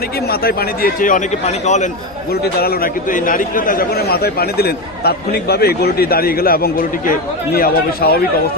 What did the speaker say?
অনেকে মাথায় পানি দিয়েছে, অনেকে পানি খাওয়ালেন, গরুটি দাঁড়ালো না। কিন্তু এই নারী ক্রেতা যখন মাথায় পানি দিলেন, তাৎক্ষণিকভাবে এই গরুটি দাঁড়িয়ে গেল এবং গরুটিকে নিয়ে আবার স্বাভাবিক অবস্থা।